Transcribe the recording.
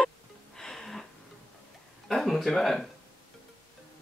That doesn't look too bad.